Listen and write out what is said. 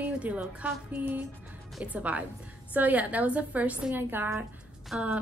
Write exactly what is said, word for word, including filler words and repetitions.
With your little coffee. It's a vibe. So yeah, that was the first thing I got. Um,